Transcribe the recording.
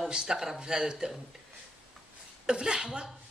واستقرب في هذا التأمل. في لحظة.